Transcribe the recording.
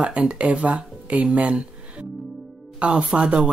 And ever. Amen. Our Father who